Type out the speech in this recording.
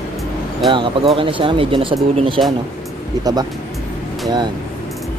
Ayan, kapag okay na siya, medyo nasa dulo na siya, no? Kita ba? Ayan.